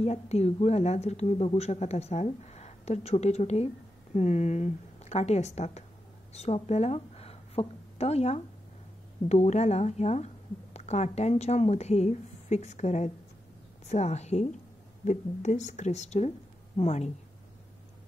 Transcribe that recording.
या तिळगुळाला जर तुम्ही बघू शकत असाल तर छोटे छोटे काटे असतात. सो आपल्याला फक्त या दोऱ्याला ह्या काट्यांच्या मध्ये फिक्स करायचं आहे with this crystal Mani.